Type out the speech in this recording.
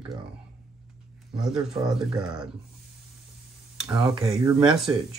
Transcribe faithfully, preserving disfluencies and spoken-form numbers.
Go. Mother, Father, God. Okay, your message.